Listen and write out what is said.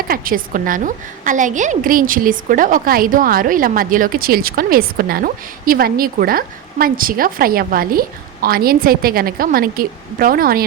Cut చేసుకున్నాను. అలాగే green chillies కూడా ఒక 5-6 ఇలా మధ్యలోకి చీల్చుకొని వేసుకున్నాను. ఇవన్నీ కూడా మంచిగా ఫ్రై అవ్వాలి. ఆనియన్స్ అయితే కనుక మనకి బ్రౌన్ ఆనియన్.